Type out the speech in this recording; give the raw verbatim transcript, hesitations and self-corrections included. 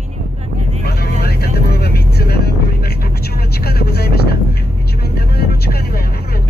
窓のない建物がみっつ並んでおります。特徴は地下でございました。一番手前の地下にはお風呂。